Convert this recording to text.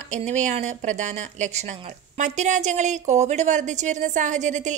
എന്നിവയാണ് പ്രധാന ലക്ഷണങ്ങൾ. മറ്റു രാജ്യങ്ങളിൽ കോവിഡ് വർദ്ധിച്ചു വരുന്ന സാഹചര്യത്തിൽ.